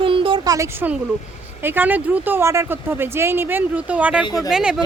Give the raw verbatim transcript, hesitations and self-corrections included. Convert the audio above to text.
সুন্দর কালেকশনগুলো, এই কারণে দ্রুত অর্ডার করতে হবে। যেই নেবেন দ্রুত অর্ডার করবেন এবং।